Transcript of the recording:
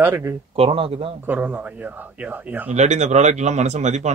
யாருக்கு? கொரோனாக்கு தான். கொரோனா. யா யா யா. இல்லாட்டி இந்த ப்ராடக்ட் எல்லாம் மனுஷன் மதிப்பான்.